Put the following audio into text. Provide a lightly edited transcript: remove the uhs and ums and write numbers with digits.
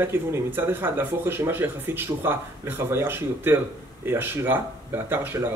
הכיוונים. מצד אחד, להפוך רשימה שיחסית שטוחה לחוויה שהיא יותר עשירה באתר של.